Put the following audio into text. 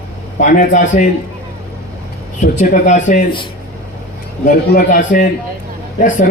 पाण्याचा असेल, स्वच्छतेचा असेल, घरकुलाचा असेल, या सर्व.